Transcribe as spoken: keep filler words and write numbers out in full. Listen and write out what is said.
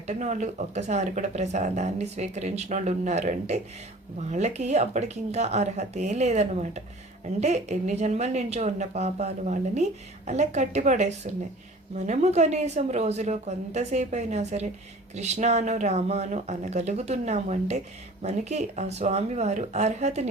వాళ్ళు ఒక్కసారి కూడా ప్రసాదాన్ని స్వీకరించిన వాళ్ళు ఉన్నారు అంటే వాళ్ళకి అప్పటికి ఇంకా అర్హతే లేదనమాట. అంటే ఎన్ని జన్మల నుంచో ఉన్న పాపాలు వాళ్ళని అలా కట్టిపడేస్తున్నాయి. మనము కనీసం రోజులో కొంతసేపు అయినా సరే కృష్ణాను రామాను అనగలుగుతున్నాము అంటే మనకి ఆ స్వామివారు అర్హతని.